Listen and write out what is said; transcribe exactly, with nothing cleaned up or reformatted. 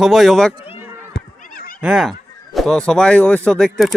সবাই হবে। হ্যাঁ, তো সবাই অবশ্য দেখতে।